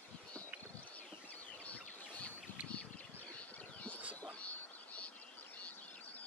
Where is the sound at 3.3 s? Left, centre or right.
Left.